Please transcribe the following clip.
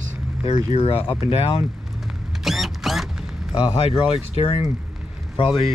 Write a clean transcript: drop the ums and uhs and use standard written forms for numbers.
There's your up and down. Hydraulic steering, probably.